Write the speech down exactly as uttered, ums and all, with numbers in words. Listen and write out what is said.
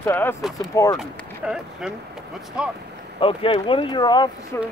To us, it's important. Okay, then let's talk. Okay, one of your officers.